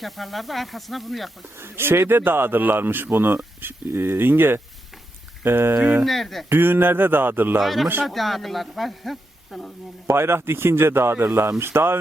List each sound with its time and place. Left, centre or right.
0.0 s speech: centre
1.5 s speech: right
5.5 s speech: right
6.1 s speech: centre
6.5 s a sound: right
7.6 s speech: centre
10.2 s speech: right